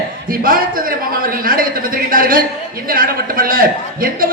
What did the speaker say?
தி பாலச்சந்திர மாமா அவர்கள் நாடகத்தை வந்திருக்கின்றார்கள். இந்த நாடகம் மட்டுமல்ல, எந்த